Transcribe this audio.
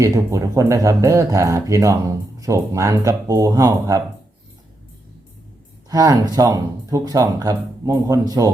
ทุกผู้ทุกคนนะครับ เด้อถ้าพี่น้องโชคหมานกับปูเฮ้าครับ ทางช่องทุกช่องครับมงคลโชค